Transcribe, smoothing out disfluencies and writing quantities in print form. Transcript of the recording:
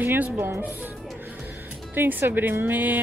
Bons. Tem sobremesa.